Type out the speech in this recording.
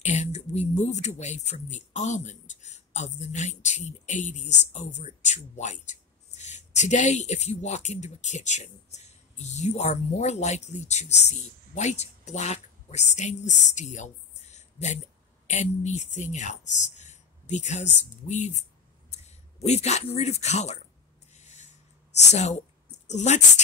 And we moved away from the almond of the 1980s over to white. Today, if you walk into a kitchen, you are more likely to see white, black, or stainless steel than anything else, because we've gotten rid of color. So let's